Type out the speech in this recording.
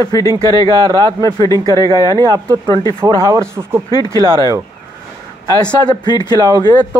Feeding करेगा, रात में फीडिंग करेगा, यानी आप तो 24 आवर्स उसको फीड खिला रहे हो। ऐसा जब फीड खिलाओगे तो।